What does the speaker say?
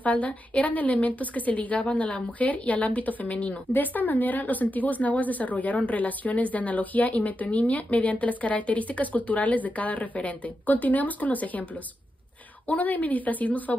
Falda eran elementos que se ligaban a la mujer y al ámbito femenino. De esta manera, los antiguos nahuas desarrollaron relaciones de analogía y metonimia mediante las características culturales de cada referente. Continuemos con los ejemplos. Uno de mis difrasismos favoritos.